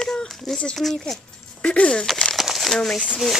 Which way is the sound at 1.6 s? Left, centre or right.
Left.